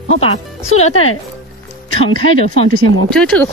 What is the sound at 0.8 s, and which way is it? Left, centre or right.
Speech, left.